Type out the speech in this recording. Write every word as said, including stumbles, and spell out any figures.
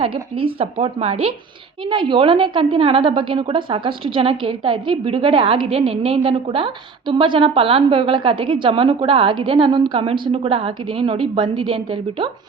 ಹಾಗೆ please support ಮಾಡಿ. ಇನ್ನು ಏಳನೇ ಕಂತಿನ ಹಣದ ಬಗ್ಗೆನೂ ಕೂಡ ಸಾಕಷ್ಟು ಜನ ಕೇಳ್ತಾ ಇದ್ರಿ. ಬಿಡುಗಡೆ ಆಗಿದೆ, ನಿನ್ನೆಯಿಂದನೂ ಕೂಡ ತುಂಬ ಜನ ಫಲಾನುಭವಿಗಳ ಖಾತೆಗೆ ಜಮಾನೂ ಕೂಡ ಆಗಿದೆ. ನಾನೊಂದು ಕಮೆಂಟ್ಸನ್ನು ಕೂಡ ಹಾಕಿದ್ದೀನಿ ನೋಡಿ, ಬಂದಿದೆ ಅಂತ ಹೇಳ್ಬಿಟ್ಟು.